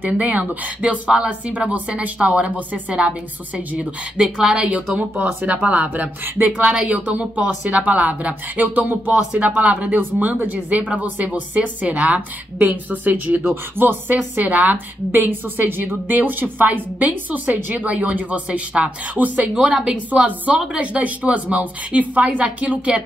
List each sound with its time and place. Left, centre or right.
0.0 s a woman's voice: right
4.2 s a woman's voice: centre
4.6 s speech: right
5.2 s speech: right
6.4 s speech: right
6.9 s speech: right
7.8 s speech: right
9.1 s speech: right
9.9 s speech: right
13.7 s a woman's voice: right
15.0 s a woman's voice: right
17.9 s speech: right
19.1 s speech: right